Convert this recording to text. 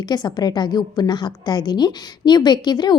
ಸಪ್ರೇಟಾಗಿ ಉಪ್ಪನ್ನು ಹಾಕ್ತಾಯಿದ್ದೀನಿ. ನೀವು ಬೇಕಿದ್ದರೆ.